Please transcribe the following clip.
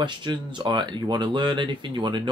Questions, or you want to learn anything, you want to know.